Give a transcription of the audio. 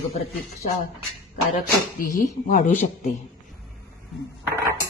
रोगप्रतिकारक शक्तीही वाढू शकते.